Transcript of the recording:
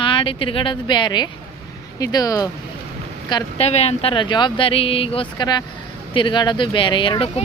ಮಾಡಿ ತಿರ್ಗಾಡೋದು ಬೇರೆ, ಇದು ಕರ್ತವ್ಯ ಅಂತಾರೆ, ಜವಾಬ್ದಾರಿಗೋಸ್ಕರ ತಿರ್ಗಾಡೋದು ಬೇರೆ, ಎರಡಕ್ಕೂ.